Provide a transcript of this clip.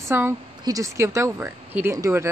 Song, he just skipped over it. He didn't do it at